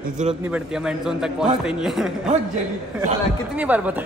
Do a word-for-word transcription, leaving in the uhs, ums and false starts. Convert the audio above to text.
जरूरत नहीं पड़ती, हम एंड जोन तक पहुंचते ही नहीं है। भाग जल्दी साला, कितनी बार बता।